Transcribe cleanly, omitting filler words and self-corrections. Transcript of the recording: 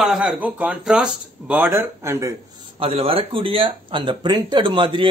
அழகா இருக்கும். Contrast border and அதுல வரக்கூடிய அந்த பிரிண்டட் மாதிரியே.